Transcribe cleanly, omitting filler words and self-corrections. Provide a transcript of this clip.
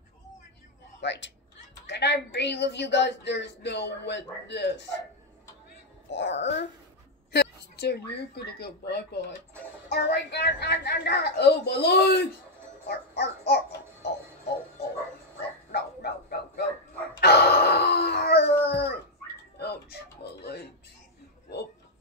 Wait. Can I be with you guys? There's no witness. R. So you're gonna go bye-bye. Oh my god, oh, my legs! R, R, R, oh, oh, oh, oh, no, no, no, no. R. Ouch, my legs. Well,